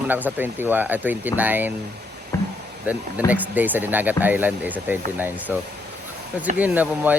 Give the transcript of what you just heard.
Ako sa 21, 29, the next day sa Dinagat Island eh, sa 29. So, sige na, pumayag.